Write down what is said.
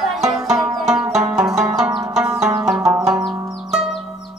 (no speech)